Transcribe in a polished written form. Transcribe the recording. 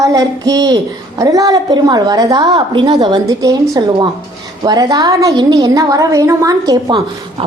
அருளாள பெருமாள் வரதா அப்படின்னு அதை வந்துட்டேன்னு சொல்லுவான். வரதான இன்னும் என்ன வர வேணுமான்னு கேட்பான்.